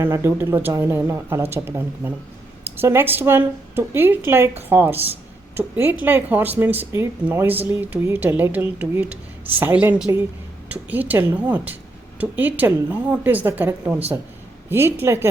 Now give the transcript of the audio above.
డ్యూటీలో join అయినా అలా చెప్పడానికి మనం. So next one, to eat like horse. To eat like horse means eat noisily, to eat a little, to eat silently, to eat a lot. To eat a lot is the correct answer. Eat like a